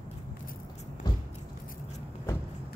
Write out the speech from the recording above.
(no speech)